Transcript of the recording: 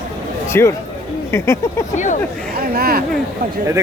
Sure? না।